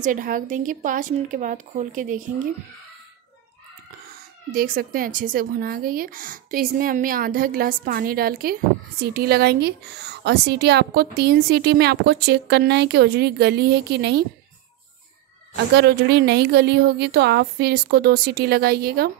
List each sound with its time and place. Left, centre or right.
0.0 s speech: right
4.5 s a woman's voice: right
15.7 s a woman's voice: right